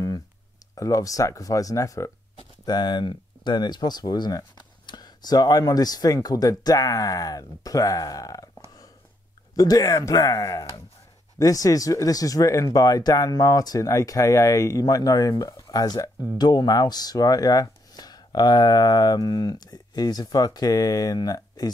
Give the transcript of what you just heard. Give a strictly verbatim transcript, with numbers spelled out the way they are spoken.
A lot of sacrifice and effort, then then it's possible, isn't it? So I'm on this thing called the Dan Plan. The Dan Plan. This is this is written by Dan Martin, A K A, you might know him as Dormouse, right? Yeah. Um, he's a fucking he's.